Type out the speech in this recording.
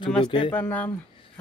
नमस्ते, प्रणाम।